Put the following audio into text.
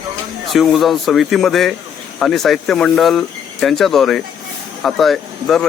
शिवमुजाम समितीमध्ये आणि साहित्य मंडळ यांच्याद्वारे आता दर.